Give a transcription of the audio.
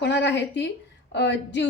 होणार आहे ती.